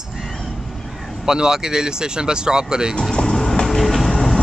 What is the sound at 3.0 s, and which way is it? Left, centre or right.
Vehicle, centre.